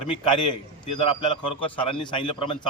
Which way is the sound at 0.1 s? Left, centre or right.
Centre.